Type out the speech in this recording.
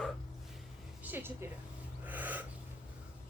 Ще 4.